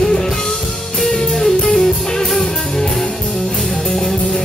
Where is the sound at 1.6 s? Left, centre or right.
Centre.